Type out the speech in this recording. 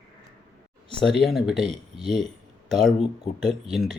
சரியான விடை ஏ தாழ்வு கூட்டல் இன்றி.